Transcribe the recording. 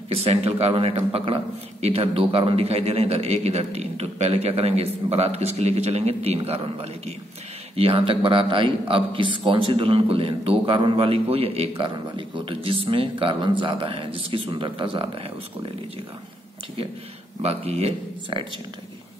कि central carbon atom पकड़ा, इधर दो कार्बन दिखाई दे रहे हैं, इधर एक, इधर तीन, तो पहले क्या करेंगे, बारात किसके लेके चलेंगे, तीन कार्बन वाले की। यहां तक बारात आई, अब कौन सी दुल्हन को लें, दो कार्बन वाली को या एक कार्बन वाली को, तो जिसमें कार्बन ज्यादा है, जिसकी सुंदरता ज्यादा है उसको ले लीजिएगा, ठीक है। बाकी ये साइड चेन रहेगी।